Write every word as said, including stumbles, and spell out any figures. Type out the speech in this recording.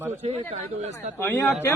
અહીંયા કેમ?